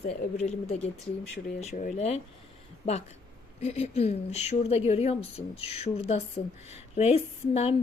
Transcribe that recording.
Öbür elimi de getireyim şuraya şöyle. Bak. Şurada görüyor musun? Şuradasın. Resmen.